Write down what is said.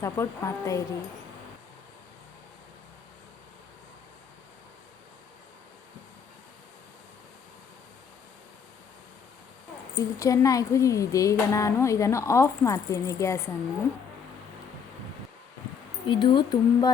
Support ಮಾಡ್ತಾಯಿರಿ. ಇದು ಚೆನ್ನಾಗಿ ಕುದಿದಿದೆ. ಈಗ ನಾನು ಇದನ್ನು ಆಫ್ ಮಾಡ್ತೇನೆ ಗ್ಯಾಸನ್ನು. ಇದು ತುಂಬ.